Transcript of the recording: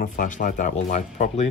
A flashlight that will light properly.